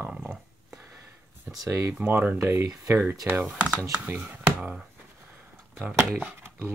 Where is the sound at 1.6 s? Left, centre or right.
Right.